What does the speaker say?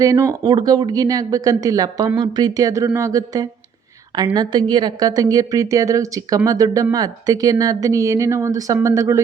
ಏನು ಹುಡ್ಗ ಹುಡ್ಗಿನೇ ಆಗಬೇಕಂತಿಲ್ಲ, ಅಪ್ಪ ಅಮ್ಮನ ಪ್ರೀತಿ ಆದ್ರೂ ಆಗುತ್ತೆ, ಅಣ್ಣ ತಂಗಿಯರು ಅಕ್ಕ ತಂಗಿಯರ ಪ್ರೀತಿ ಆದರೂ, ಚಿಕ್ಕಮ್ಮ ದೊಡ್ಡಮ್ಮ ಅತ್ತಿಗೆ ನಾದಿನಿ ಏನೇನೋ ಒಂದು ಸಂಬಂಧಗಳು.